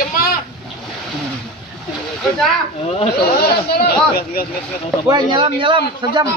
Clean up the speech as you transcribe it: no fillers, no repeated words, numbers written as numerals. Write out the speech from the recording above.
Mah. Gue nyelam-nyelam sejam.